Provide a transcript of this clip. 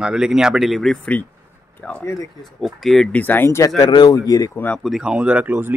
लो, लेकिन यहाँ पे डिलीवरी फ्री। क्या बात। ये देखिए sir, okay, design check कर रहे हो, ये देखो मैं आपको दिखाऊं ज़रा क्लोजली।